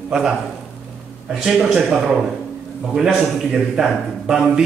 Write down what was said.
Guardate, al centro c'è il padrone, ma quelli là sono tutti gli abitanti, bambini.